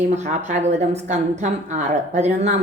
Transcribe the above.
Mahabhagavatam സ്കന്ധം 6 11-ാം.